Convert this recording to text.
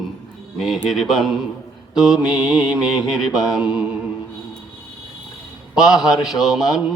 মেহেরবান, তুমি মেহেরবান। পাহাড় সমান।